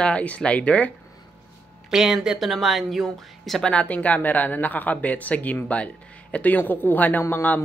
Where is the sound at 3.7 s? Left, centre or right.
Left.